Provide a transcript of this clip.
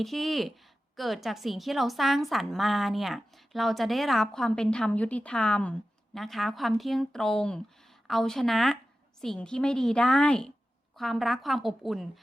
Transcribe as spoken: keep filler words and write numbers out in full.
ที่เกิดจากสิ่งที่เราสร้างสรรค์มาเนี่ย เราจะได้รับความเป็นธรรมยุติธรรมนะคะ ความเที่ยงตรง เอาชนะสิ่งที่ไม่ดีได้ ความรักความอบอุ่น